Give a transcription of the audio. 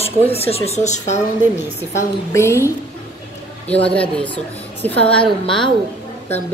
Coisas que as pessoas falam de mim. Se falam bem, eu agradeço. Se falaram mal, também.